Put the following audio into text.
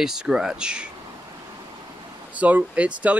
Scratch. So it's telling